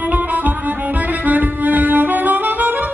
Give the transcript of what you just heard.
(no speech)